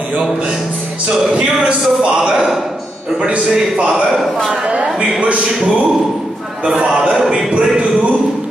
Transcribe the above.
Your plan. So here is the Father. Everybody say Father. Father. We worship who? The Father. We pray to who?